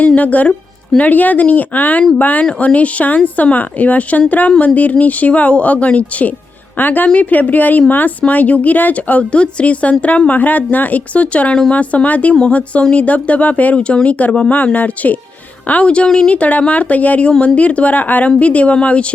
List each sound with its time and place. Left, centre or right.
0.2 s speech: left
2.4 s speech: left
6.7 s speech: left
13.7 s speech: left